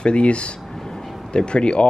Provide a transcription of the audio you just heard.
For these. They're pretty awesome.